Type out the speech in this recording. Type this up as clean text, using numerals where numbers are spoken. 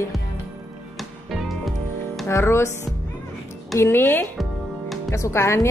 Terus ini kesukaannya.